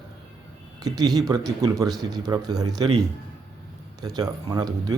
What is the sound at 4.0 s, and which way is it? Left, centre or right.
Speech, centre.